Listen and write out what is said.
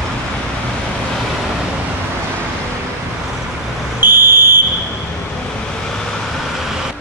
(no speech)